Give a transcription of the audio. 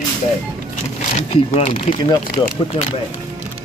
Back. You keep running, picking up stuff. Put them back.